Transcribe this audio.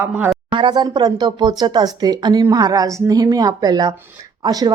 महाराजांपर्यंत पोचत असते आणि महाराज नेहमी आपल्याला आशीर्वाद.